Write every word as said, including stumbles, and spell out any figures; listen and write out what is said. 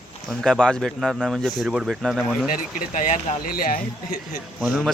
पण काय बाज भेटणार नाही, म्हणजे फेरीबोट भेटणार नाही म्हणून. इकडे तयार झालेले आहे. म्हणून मग.